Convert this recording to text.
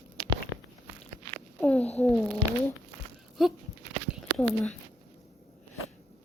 โอ้โห ฮึบ กระโดดมา